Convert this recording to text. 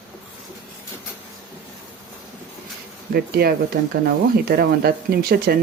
ಗಟ್ಟಿ ಆಗೋ ತನಕ ನಾವು ಈ ಥರ ಒಂದು 10 ನಿಮಿಷ.